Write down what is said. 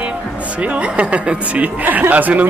¿Sí? Sí, hace unos